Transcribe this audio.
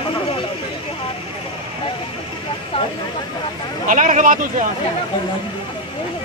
अलग रखवा दो उसे।